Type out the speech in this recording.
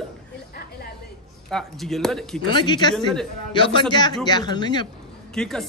Ah, jigéen la de kii. Casting Nga kii casting jigéen la de. Yow kon Nafissatou Diop la jaaxal na ñëpp. Kii.